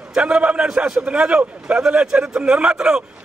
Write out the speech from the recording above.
చంద్రబాబు నాయుడు శాశ్వతం కాదు, ప్రజలే చరిత్ర నిర్మాతలు.